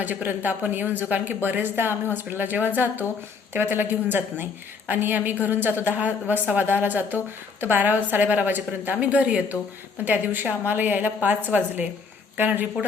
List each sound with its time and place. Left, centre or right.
0.0 s a woman's voice: right